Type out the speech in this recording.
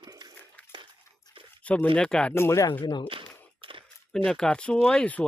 ชมบรรยากาศน้ำมือแรงพี่น้อง บรรยากาศสวยสวย